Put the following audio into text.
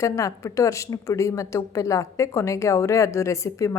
Chicken ಹಾಕ್ಬಿಟ್ಟು ಅರಿಶಿನ ಪುಡಿ ಮತ್ತು ಉಪ್ಪೆಲ್ಲ ಹಾಕಿದೆ. ಕೊನೆಗೆ ಅವರೇ ಅದು ರೆಸಿಪಿ.